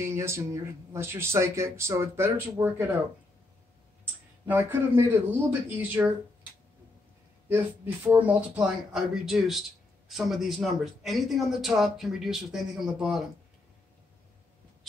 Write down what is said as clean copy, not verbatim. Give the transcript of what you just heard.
Genius and unless you're psychic, so it's better to work it out. Now I could have made it a little bit easier if before multiplying I reduced some of these numbers. Anything on the top can reduce with anything on the bottom.